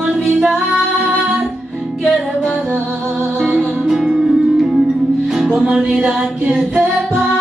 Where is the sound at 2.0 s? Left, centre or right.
Centre.